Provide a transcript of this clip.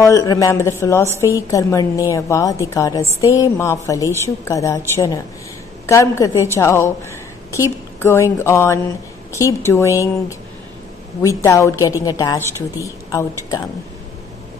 All remember the philosophy, karmanyevadhikaraste ma phaleshu kadachana. Karm karte jao, keep going on, keep doing without getting attached to the outcome.